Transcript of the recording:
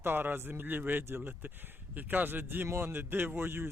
Гектара землі виділити. І каже: "Дімон, іди воюй".